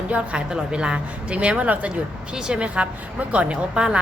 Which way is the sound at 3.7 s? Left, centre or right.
Right.